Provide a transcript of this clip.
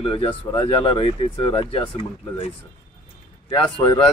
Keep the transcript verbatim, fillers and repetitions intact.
ज्या स्वराज्याला रयतेचं राज्य असं म्हटलं जायचं, त्या स्वराज.